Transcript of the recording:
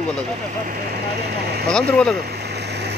ولا غندر ولا.